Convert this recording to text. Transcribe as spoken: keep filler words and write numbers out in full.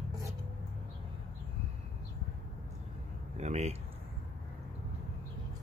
Yummy.